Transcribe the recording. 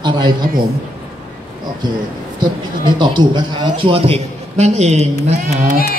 อะไรครับผม โอเคถ้านี้ตอบถูกนะครับชัวเทคนั่นเองนะครับ